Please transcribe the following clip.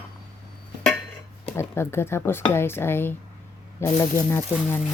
At pagkatapos guys ay lalagyan natin yan.